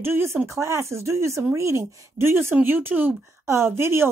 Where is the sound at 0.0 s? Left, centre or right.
Right.